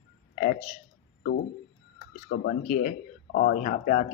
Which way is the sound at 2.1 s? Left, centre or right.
Left.